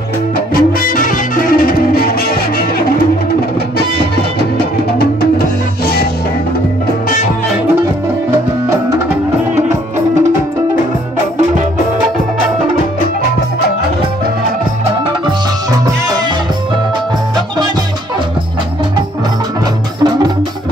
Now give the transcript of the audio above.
(no speech)